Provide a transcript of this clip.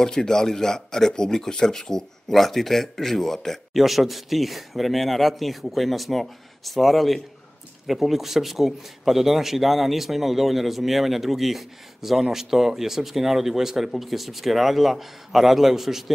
Borci dali za Republiku Srpsku vlastite živote. Još od tih vremena ratnih u kojima smo stvarali Republiku Srpsku, pa do današnjih dana nismo imali dovoljno razumijevanja drugih za ono što je srpski narod i Vojska Republike Srpske radila, a radila je u suštini.